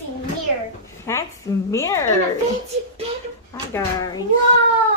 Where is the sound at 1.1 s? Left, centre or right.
Centre.